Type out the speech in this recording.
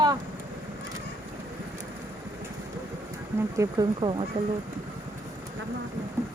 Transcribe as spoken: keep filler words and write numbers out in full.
ยังเก็บเครื่องของอัตรถ